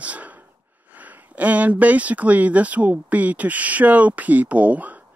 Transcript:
And basically this will be to show people